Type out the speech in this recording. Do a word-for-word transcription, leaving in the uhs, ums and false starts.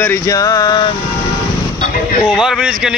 मेरी जान। Over bridge के।